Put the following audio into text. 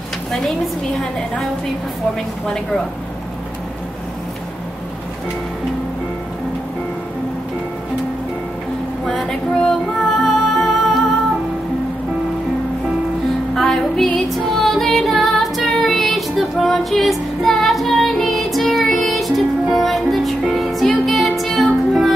My name is Amihan and I will be performing When I Grow Up. When I grow up, I will be tall enough to reach the branches that I need to reach to climb the trees. You get to climb.